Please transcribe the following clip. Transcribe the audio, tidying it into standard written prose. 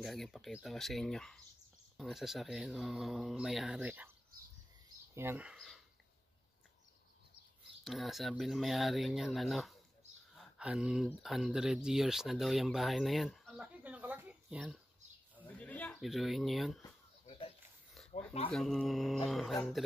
Gagawin pakita ko sa inyo mga sasakyan ng may-ari. Yan. Sabi ng may-ari niyan, ano, 100 years na daw yung bahay na yan. Ang laki, ganyan kalaki. Yan. Biruin niyo yun. Hanggang 100.